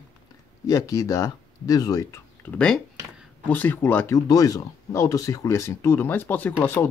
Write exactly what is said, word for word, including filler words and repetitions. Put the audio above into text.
E aqui dá dezoito, tudo bem? Vou circular aqui o dois, ó. Na outra eu circulei assim tudo, mas pode circular só o